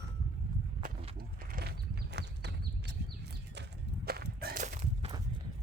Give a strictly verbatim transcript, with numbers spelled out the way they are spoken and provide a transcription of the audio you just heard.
그리고.